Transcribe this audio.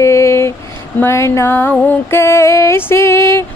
मनाऊं कैसे।